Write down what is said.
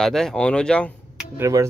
आता है, ऑन हो जाओ, रिवर्स।